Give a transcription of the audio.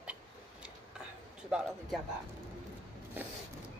吃饱了回家吧。